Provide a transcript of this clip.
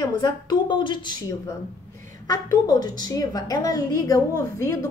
Temos a tuba auditiva. A tuba auditiva, ela liga o ouvido